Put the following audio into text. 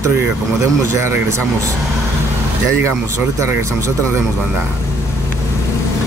Y acomodemos, ya regresamos. Ya llegamos, ahorita regresamos, ahorita nos vemos, banda.